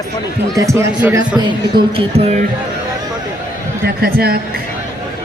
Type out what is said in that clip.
কাছে আগলে রাখবেন গোলকিপার। দেখা যাক।